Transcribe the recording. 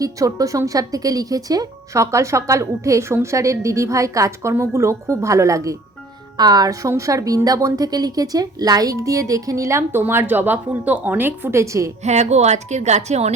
ছোট্ট সংসার থেকে লিখেছে, সকাল সকাল উঠে সংসারের দিদিভাই কাজকর্মগুলো খুব ভালো লাগে। আর সংসার বৃন্দাবন থেকে লিখেছে, লাইক দিয়ে দেখে নিলাম, তোমার জবা ফুল তো অনেক ফুটেছে। হ্যাঁ গো, আজকের গাছে অনেক।